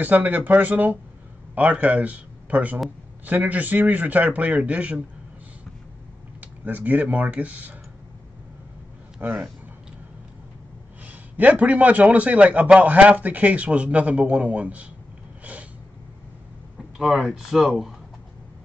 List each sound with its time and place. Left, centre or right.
0.0 s a man's voice: right
6.4 s a man's voice: right
9.2 s a man's voice: right
11.1 s a man's voice: centre
17.0 s speech: centre